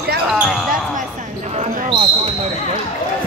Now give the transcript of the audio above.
That's my son, number 1. I know, I saw him made a break.